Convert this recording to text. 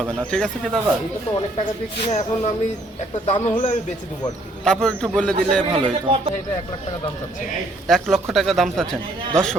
হবে না, ঠিক আছে কি দাদা? এটা তো অনেক টাকা দিয়ে কিনে, এখন আমি একটা দামে হলে আমি বেচে দেবো আর কি। তারপর একটু বলে দিলে ভালো হতো। এটা 1 লাখ টাকা দাম চাচ্ছে। 1 লক্ষ টাকা দাম চাচ্ছেন দর্শক।